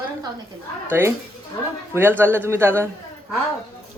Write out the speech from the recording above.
ताई, पुण्याला चालले तुम्ही तर आता? हा.